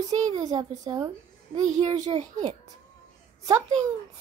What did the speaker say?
See this episode, then here's your hint. Something.